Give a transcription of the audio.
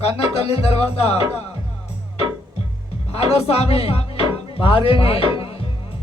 కన్న తల్లి తర్వాత భాగస్వామి భార్యని.